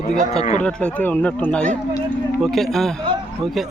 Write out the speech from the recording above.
కొద్దిగా తక్కువ రేట్లు అయితే ఉన్నట్టున్నాయి. ఓకే. ఓకే.